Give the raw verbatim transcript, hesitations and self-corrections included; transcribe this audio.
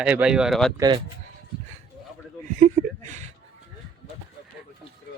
એ ભાઈ વાર વાત કરે.